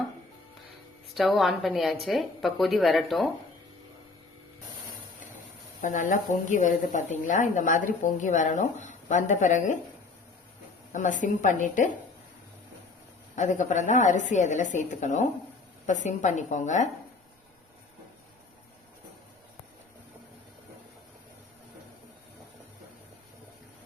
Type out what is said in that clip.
Stove on பண்ணியாச்சு. இப்போ கொதி வரட்டும். இப்போ நல்லா பொங்கி வருது பார்த்தீங்களா? இந்த மாதிரி பொங்கி வரணும். வந்த பிறகு நம்ம சிம் பண்ணிட்டு அதுக்கப்புறம் தான் அரிசி அதில் சேர்த்துக்கணும். இப்போ சிம் பண்ணிக்கோங்க.